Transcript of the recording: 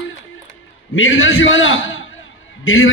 మీకు తెలిసి వాళ్ళ డెలివరీ.